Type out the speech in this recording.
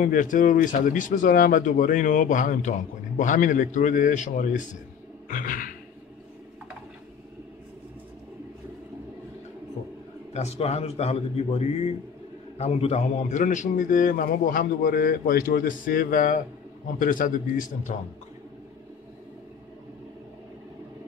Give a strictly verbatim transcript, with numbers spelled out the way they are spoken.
اینورتر رو روی صد و بیست بذارم و دوباره اینو با هم امتحان کنیم با همین الکترود شماره سه. خب دستگاه هنوز در حالت بیباری همون دو دهم آمپر رو نشون می‌ده. ما با هم دوباره با الکترود سه و آمپر صد و بیست امتحان می‌کنیم.